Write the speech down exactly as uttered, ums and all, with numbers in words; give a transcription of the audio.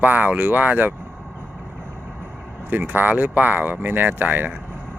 เปล่าหรือว่าจะ สินค้าหรือเปล่าครับไม่แน่ใจนะ